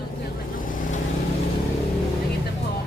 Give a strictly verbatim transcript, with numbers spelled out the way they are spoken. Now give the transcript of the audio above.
ยังกินแต่พอ.